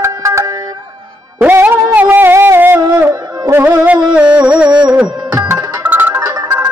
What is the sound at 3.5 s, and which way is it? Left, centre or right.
Music, right.